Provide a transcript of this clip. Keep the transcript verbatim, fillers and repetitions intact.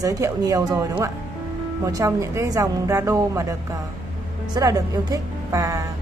Giới thiệu nhiều rồi đúng không ạ? Một trong những cái dòng Rado mà được rất là được yêu thích và.